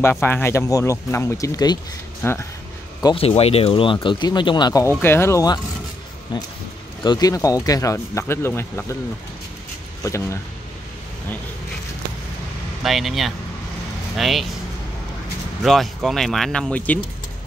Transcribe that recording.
Ba pha 200V luôn, 59 kg. Cốt thì quay đều luôn, cự kiết nói chung là còn ok hết luôn á. Đấy. Cự kiết nó còn ok rồi, đặt đít luôn em, đặt đít luôn. Coi chừng. Đấy. Đây anh em nha. Đấy. Rồi, con này mã 59.